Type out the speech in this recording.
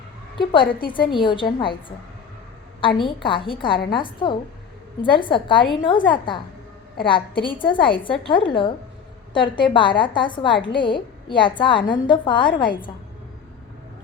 की परतीचं नियोजन व्हायचं आणि काही कारणास्तव जर सकाळी न जाता रात्रीचं जायचं ठरलं तर ते 12 तास वाढले याचा आनंद फार व्हायचा.